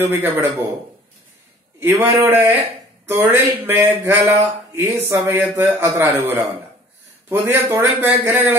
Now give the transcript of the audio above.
നിരൂപിക്കപ്പെടുമ്പോൾ ഇവരുടെ തൊഴിൽ മേഖല ഈ സമയത്ത് അത്ര അനുകൂലമല്ല. പുതിയ തൊഴിൽ മേഖലകൾ.